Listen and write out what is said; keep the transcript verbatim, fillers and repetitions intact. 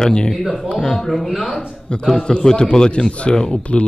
Какое-то полотенце уплыло.